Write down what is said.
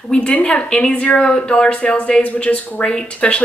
We didn't have any $0 sales days, which is great, especially